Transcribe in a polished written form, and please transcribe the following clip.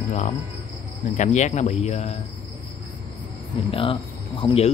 Lõm nên cảm giác nó bị nó không giữ.